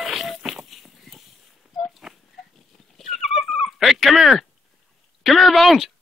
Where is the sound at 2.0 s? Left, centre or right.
Centre.